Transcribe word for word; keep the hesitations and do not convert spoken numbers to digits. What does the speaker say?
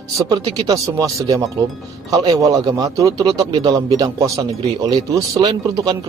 Seperti kita semua sedia maklum, hal ehwal agama turut terletak di dalam bidang kuasa negeri. Oleh itu, selain peruntukan.